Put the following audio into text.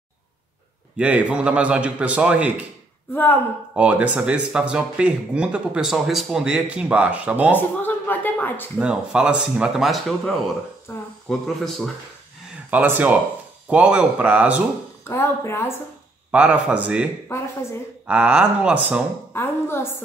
E aí, vamos dar mais uma dica pro pessoal, Henrique? Vamos. Ó, dessa vez você vai fazer uma pergunta pro pessoal responder aqui embaixo, tá bom? Se for sobre matemática. Não, fala assim, matemática é outra hora. Tá. Com o professor. Fala assim, ó, qual é o prazo? Qual é o prazo? Para fazer. Para fazer. A anulação. A anulação.